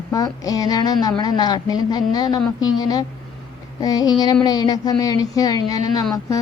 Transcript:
അപ്പം ഏതാണ് നമ്മുടെ നാട്ടിൽ തന്നെ നമുക്കിങ്ങനെ ബ്ലേഡൊക്കെ മേടിച്ച് കഴിഞ്ഞാൽ നമുക്ക്.